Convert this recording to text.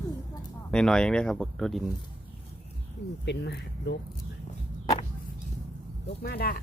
น้อยๆอย่างเดียวครับบักถั่วดิน เป็นหมากดก ดกมาดะ